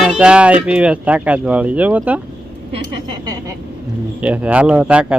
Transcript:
ચાય પીવે તાકાત વાળી, જોવો તો. કે છે, હાલો તાકાત.